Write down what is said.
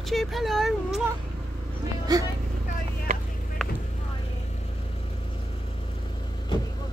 YouTube, hello. Mwah.